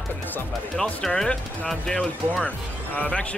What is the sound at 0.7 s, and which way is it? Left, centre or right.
Speech, centre.